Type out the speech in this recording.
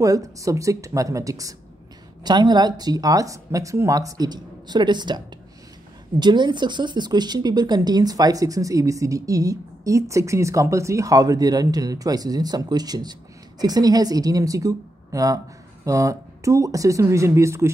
12th, subject mathematics. Time allowed 3 hours, maximum marks 80. So let us start. General instructions. This question paper contains 5 sections A, B, C, D, E. Each section is compulsory, however there are internal choices in some questions. Section A has 18 MCQ, 2 assertion reason based questions.